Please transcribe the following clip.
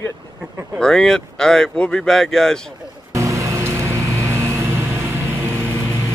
Bring it. All right, we'll be back, guys.